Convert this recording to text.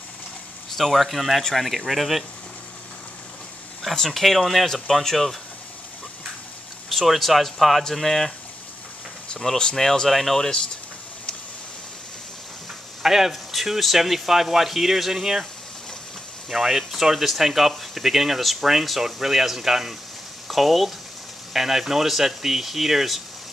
Still working on that, trying to get rid of it. I have some Chaeto in there. There's a bunch of assorted size pods in there. Some little snails that I noticed. I have two 75-watt heaters in here. You know, I started this tank up at the beginning of the spring, so it really hasn't gotten cold. And I've noticed that the heaters